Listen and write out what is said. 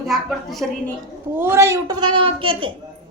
ಹಾಕ್ಬಾರ್ದು ಸರಿ ನೀ. ಪೂರ ಯೂಟ್ಯೂಬ್ದಾಗ ಹೋಗ್ತೈತಿ.